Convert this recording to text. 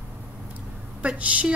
But she